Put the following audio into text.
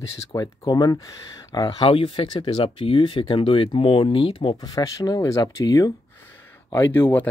This is quite common. How you fix it is up to you. If you can do it more neat, more professional, is up to you. I do what